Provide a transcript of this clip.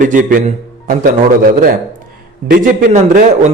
ಡಿಜಿಪಿನ್ ಅಂತ ನೋಡೋದಾದ್ರೆ, ಡಿಜಿಪಿನ್ ಅಂದ್ರೆ ಒಂದು.